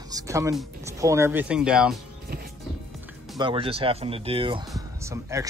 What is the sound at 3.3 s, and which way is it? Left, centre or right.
Speech, centre.